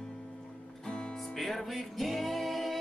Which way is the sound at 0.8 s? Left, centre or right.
Left.